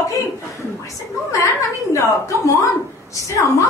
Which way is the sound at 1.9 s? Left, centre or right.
Left.